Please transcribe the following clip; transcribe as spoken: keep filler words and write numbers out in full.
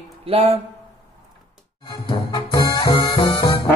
La.